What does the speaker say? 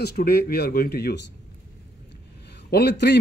Today we are going to use only three.